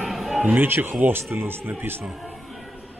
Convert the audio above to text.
Мечехвосты у нас написано.